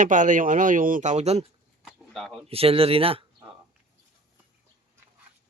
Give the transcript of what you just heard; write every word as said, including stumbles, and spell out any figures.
Pare yung ano, yung tawag doon? Dahon? Yung celery na. Oo.